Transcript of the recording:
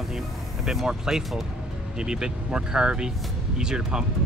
Something a bit more playful, maybe a bit more carvy, easier to pump.